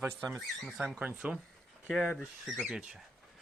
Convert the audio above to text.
Tam jest na samym końcu. Kiedyś się dowiecie.